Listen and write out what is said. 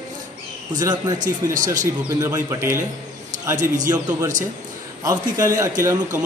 ગુજરાતના chief minister Shri Bhupendrabhai પટેલે. આજે 2 ઓક્ટોબર છે. આવતીકાલે આ કિલ્લાનું.